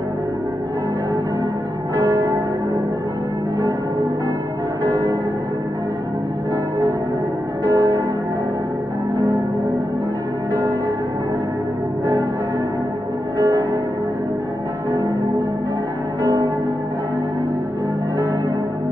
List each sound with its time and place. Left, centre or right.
2.0 s church bell: right
4.8 s church bell: right
7.6 s music: right
13.4 s music: right